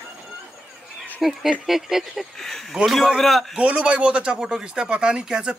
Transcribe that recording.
गोलू भाई बहुत अच्छा फोटो खींचता है, पता नहीं कैसे।